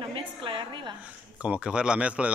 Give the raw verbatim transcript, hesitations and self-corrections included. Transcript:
Una mezcla de arriba. Como que fuera la mezcla de